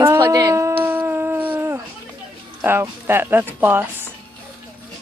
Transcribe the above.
It's plugged in. Oh, that's Boss.